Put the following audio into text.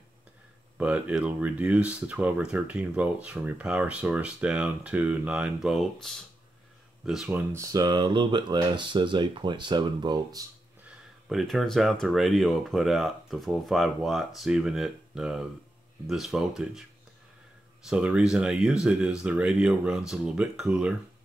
But it'll reduce the 12 or 13 volts from your power source down to 9 volts. This one's a little bit less, says 8.7 volts. But it turns out the radio will put out the full 5 watts even at this voltage. So the reason I use it is the radio runs a little bit cooler.